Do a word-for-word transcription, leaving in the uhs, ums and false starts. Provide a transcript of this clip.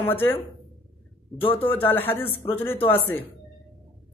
সমাজে যত জাল হাদিস প্রচলিত আছে।